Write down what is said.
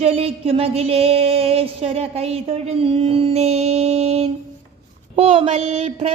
ജ്വലിക്കുമഖിലേശ്വര കൈതൊഴുന്നേൻ. ഓമൽ.